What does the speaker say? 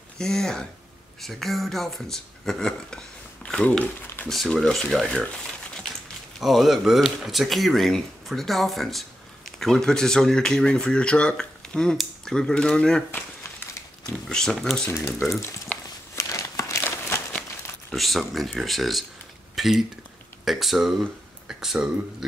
Yeah. It said, go Dolphins. Cool. Let's see what else we got here. Oh, look, Boo. It's a key ring for the Dolphins. Can we put this on your key ring for your truck? Can we put it on there? There's something else in here, Boo. There's something in here. It says Pete XO, XO, the